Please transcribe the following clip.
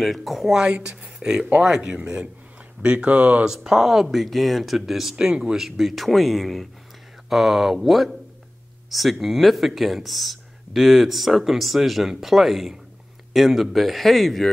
Quite a argument because Paul began to distinguish between what significance did circumcision play in the behavior.